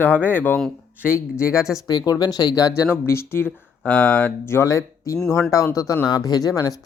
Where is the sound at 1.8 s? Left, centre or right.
Left.